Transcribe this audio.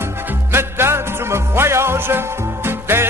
Met Duits voyage.